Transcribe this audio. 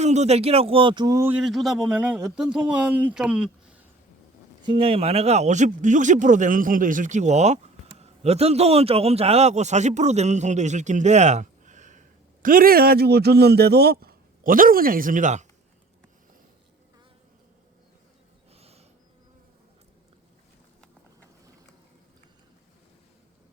정도 될 기라고 쭉 이렇게 주다 보면은 어떤 통은 좀 식량이 많아가 50, 60% 되는 통도 있을 끼고 어떤 통은 조금 작아갖고 40% 되는 통도 있을 낀데 그래 가지고 줬는데도 그대로 그냥 있습니다.